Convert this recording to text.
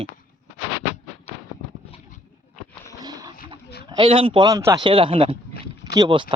এই দেখেন পলান চাষে, দেখেন দেখেন কি অবস্থা।